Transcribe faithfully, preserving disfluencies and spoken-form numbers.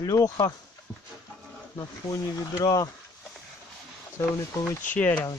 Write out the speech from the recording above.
Льоха на фоні відра. Це вони повечеряли.